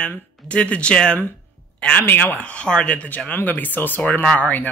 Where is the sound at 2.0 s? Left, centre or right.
Left.